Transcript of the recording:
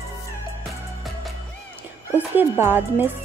उसके बाद मैं